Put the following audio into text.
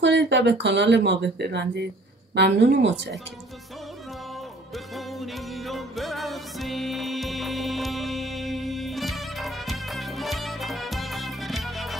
کنید و به کانال ما بپیوندید. ممنون و متشکرم. بخونید و برقصید.